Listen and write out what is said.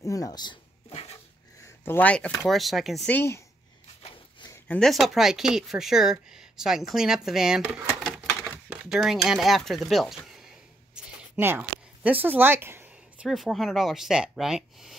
Ounos. The light, of course, so I can see. And this I'll probably keep for sure, so I can clean up the van during and after the build. Now, this is like $300 or $400 set, right?